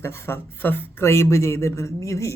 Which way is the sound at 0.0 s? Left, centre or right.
Left.